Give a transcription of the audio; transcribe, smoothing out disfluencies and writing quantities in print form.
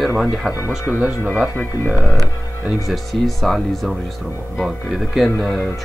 ما عندي حتى مشكل، نجم نبعث لك un exercice على les enregistrements. Donc إذا كان.